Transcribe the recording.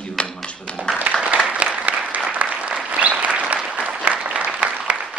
You very much for that.